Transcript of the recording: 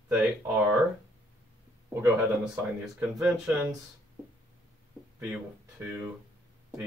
They are, we'll go ahead and assign these conventions, B2,